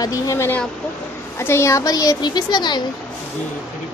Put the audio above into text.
दी है मैंने आपको। अच्छा, यहाँ पर ये 3 पीस लगाए हुए। जी।